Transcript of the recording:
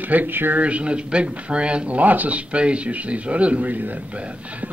Pictures and it's big print, lots of space, you see, so it isn't really that bad.